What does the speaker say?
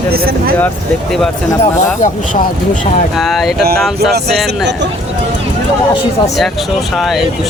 দেখতে পাচ্ছেন আপনারা। এটার দাম চাচ্ছেন 160।